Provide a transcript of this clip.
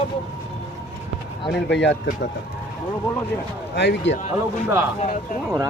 અનિલભાઈ યાદ કરતા હતા. બોલો બોલો. આવી ગયા. હલો ગુંદા.